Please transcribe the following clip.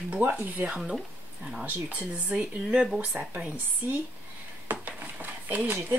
Bois hivernaux. Alors, j'ai utilisé le beau sapin ici. Et j'étais